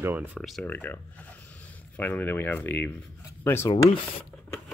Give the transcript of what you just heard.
Go in first. There we go. Finally, then we have the nice little roof.